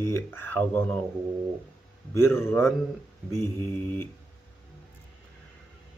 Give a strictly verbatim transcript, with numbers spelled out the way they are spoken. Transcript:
حضنه برا به.